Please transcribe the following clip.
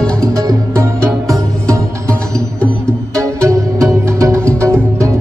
(no speech)